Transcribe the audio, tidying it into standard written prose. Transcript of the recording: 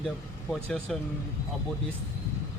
The possession of Buddhist.